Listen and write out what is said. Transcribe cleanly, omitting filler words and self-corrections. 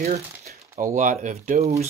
Here, a lot of does.